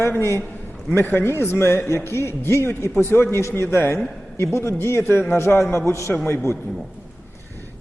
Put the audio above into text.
Певні механізми, які діють і по сьогоднішній день, і будуть діяти, на жаль, мабуть, ще в майбутньому.